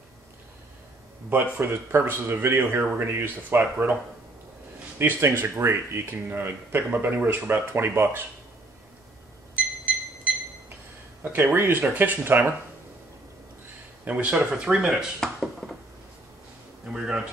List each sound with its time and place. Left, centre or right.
1.3 s speech: right
4.9 s speech: right
11.5 s speech: right
14.0 s speech: centre
16.9 s speech: centre